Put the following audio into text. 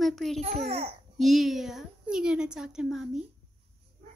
My pretty girl. Yeah. You gonna talk to mommy?